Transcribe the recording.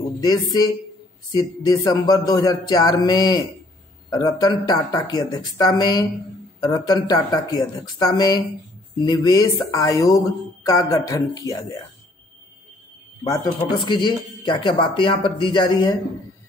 उद्देश्य से दिसंबर 2004 में रतन टाटा की अध्यक्षता में निवेश आयोग का गठन किया गया। बात पर फोकस कीजिए, क्या क्या बातें यहाँ पर दी जा रही है।